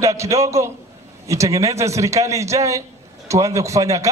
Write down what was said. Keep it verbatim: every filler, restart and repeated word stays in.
Kidogo itengeneze serikali ijae, tuanze kufanya.